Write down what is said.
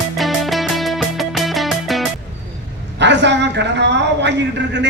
அரசாங்கம் கடனா வாங்கிக்கிட்டு இருக்குன்னு.